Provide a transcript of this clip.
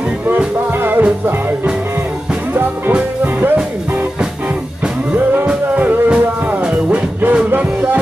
Keep her by her side. Stop playing them games. Let her ride with your love.